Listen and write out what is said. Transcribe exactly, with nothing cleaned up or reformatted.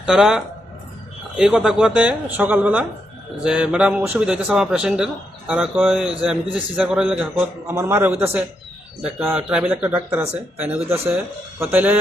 তারা এই কথা কোয়াতে সকালবেলা যে ম্যাডাম, অসুবিধা হইতেছে আমার পেশেন্টের। তারা কয় যে আমি কিছু সিজার করার লাগে, আমার মারে হইতাছে, একটা ট্রাইবেল একটা ডাক্তার আছে, তাই না কইতাছে, তাইলে।